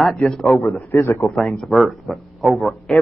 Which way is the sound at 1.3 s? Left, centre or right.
Centre.